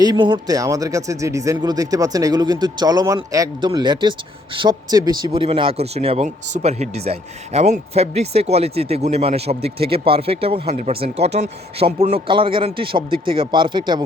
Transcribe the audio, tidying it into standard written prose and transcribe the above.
এই মুহূর্তে আমাদের কাছে যে ডিজাইনগুলো দেখতে পাচ্ছেন এগুলো কিন্তু চলমান একদম লেটেস্ট, সবচেয়ে বেশি পরিমাণে আকর্ষণীয় এবং সুপারহিট ডিজাইন এবং ফ্যাব্রিক্সের কোয়ালিটিতে গুণে মানে সব দিক থেকে পারফেক্ট এবং 100% কটন, সম্পূর্ণ কালার গ্যারান্টি, সব দিক থেকে পারফেক্ট এবং।